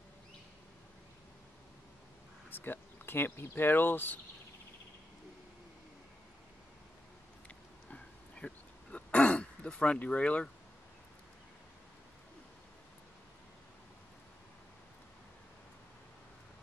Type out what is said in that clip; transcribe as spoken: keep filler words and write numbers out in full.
It's got Campy pedals. Here's the front derailleur.